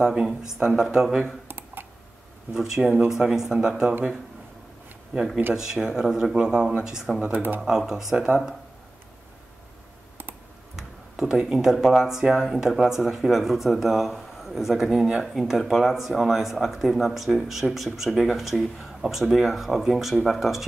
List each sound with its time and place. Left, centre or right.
0.0 s speech: centre
2.5 s speech: centre
5.1 s speech: centre
7.3 s speech: right
7.6 s speech: centre
10.8 s speech: centre